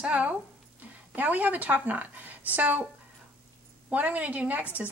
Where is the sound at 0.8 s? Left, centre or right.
Right.